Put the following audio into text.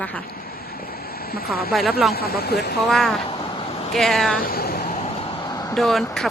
ค่ะ มาขอใบรับรองความประพฤติ เพราะว่า แก โดนขับ